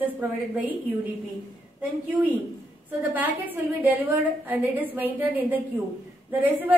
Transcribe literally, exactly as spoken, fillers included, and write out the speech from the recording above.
Provided by U D P. Then queuing. So the packets will be delivered and it is maintained in the queue. The receiver